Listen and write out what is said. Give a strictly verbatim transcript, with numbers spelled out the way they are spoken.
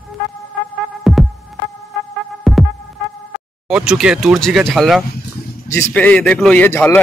पहुंच चुके हैं तुर्जी का झालरा, जिसपे ये देख लो ये झालरा।